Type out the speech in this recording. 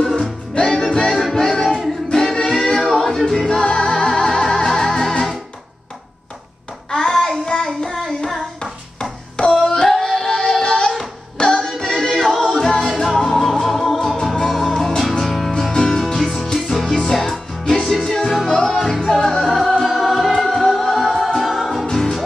Baby, baby, baby, baby, won't you be mine? I. Oh, love you, love you, love you, love you, baby, all night long. Kiss you, kiss you, kiss you, kiss you till the morning comes.